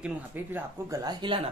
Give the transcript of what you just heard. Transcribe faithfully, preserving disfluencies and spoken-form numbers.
लेकिन वहां पे फिर आपको गला हिलाना।